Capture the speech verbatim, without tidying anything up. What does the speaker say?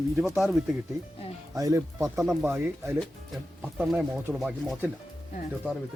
ഇരുപത്താറ് വിത്ത് കിട്ടി. അതിൽ പത്തെണ്ണം പാകി, അതിൽ പത്തെണ്ണേ മുളച്ചുള്ളൂ, ബാക്കി മുളച്ചില്ല. ഇരുപത്താറ് വിത്ത്.